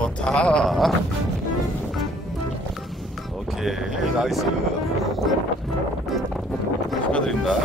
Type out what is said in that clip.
좋다. 오케이, 나이스. 축하드립니다.